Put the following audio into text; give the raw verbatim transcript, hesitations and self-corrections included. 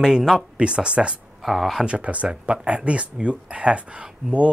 May not be success uh, one hundred percent, but at least you have more.